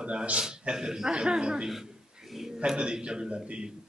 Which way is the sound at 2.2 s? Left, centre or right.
Centre.